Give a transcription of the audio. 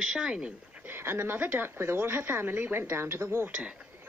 Shining, and the mother duck with all her family went down to the water.